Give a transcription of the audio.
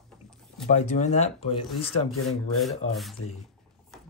by doing that, but at least I'm getting rid of the